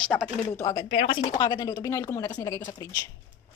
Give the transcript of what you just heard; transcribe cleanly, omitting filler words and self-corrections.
Dapat iluluto agad. Pero kasi hindi ko kagad naluto, binoil ko muna tapos nilagay ko sa fridge.